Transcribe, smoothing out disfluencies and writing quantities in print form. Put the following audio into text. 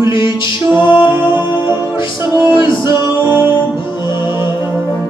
Влечешь свой за облак.